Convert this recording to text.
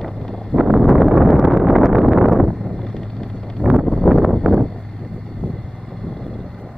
(no speech)